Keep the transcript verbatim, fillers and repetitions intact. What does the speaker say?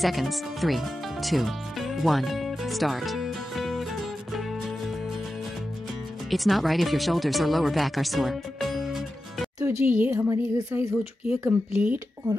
Seconds, three, two, one, start. It's not right if your shoulders or lower back are sore. तो जी ये हमारी exercise हो चुकी है complete और।